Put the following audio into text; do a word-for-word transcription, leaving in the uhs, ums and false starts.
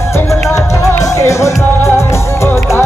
तुमना के होता।